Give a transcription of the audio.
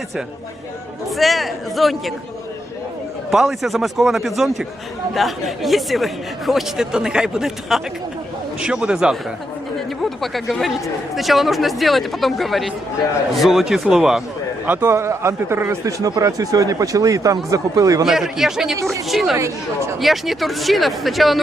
Це зонтик. Палиця замаскована під зонтик? Да. Якщо ви хочете, то нехай буде так. Що буде завтра? Не буду пока говорить. Сначала нужно сделать, а потом говорить. Золоті слова. А то антитерористичну операцію сьогодні почали, і танк захопили, і вона Я же не Турчинов. Я ж не Турчинов. Сначала.